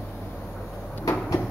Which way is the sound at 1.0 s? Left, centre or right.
Left.